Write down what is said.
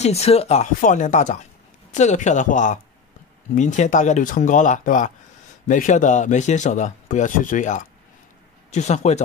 汽车啊放量大涨，这个票的话，明天大概率冲高了，对吧？没票的、没先手的不要去追啊，就算会涨。